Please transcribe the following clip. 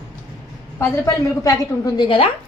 10 రూపాయల milk packet ఉంటుంది కదా.